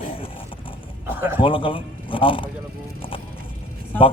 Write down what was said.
పోలకల్ గ్రామ ప్రజలకు.